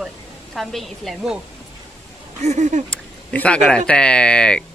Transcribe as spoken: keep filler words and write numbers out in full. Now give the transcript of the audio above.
Kambing is lamb. It's not gonna attack.